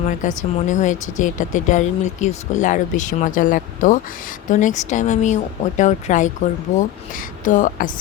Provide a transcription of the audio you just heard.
আমার কাছে মনে হয়েছে যে এটাতে dairy milk use করলে আরও বেশি মজা লাগতো। তো নেক্সট টাইম আমি ওটাও ট্রাই করব। তো।